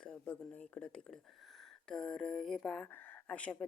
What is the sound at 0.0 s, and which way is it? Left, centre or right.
A woman's voice, centre.